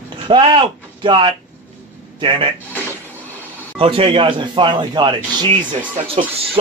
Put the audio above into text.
Oh, God damn it. Okay, guys, I finally got it. Jesus, that took so